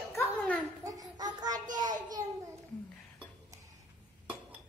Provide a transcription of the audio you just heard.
Kok mengantuk? Aku ada.